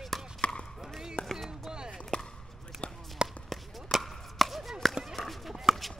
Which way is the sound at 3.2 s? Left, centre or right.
Right.